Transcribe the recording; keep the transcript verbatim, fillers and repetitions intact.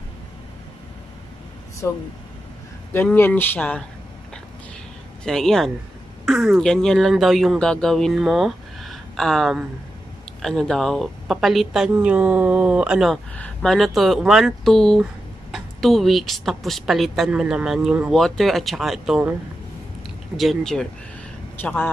So, ganyan siya. So, yan. Ganyan lang daw yung gagawin mo. Um, ano daw, papalitan nyo, ano, mano to, one to two weeks, tapos palitan mo naman yung water at saka itong ginger. Tsaka,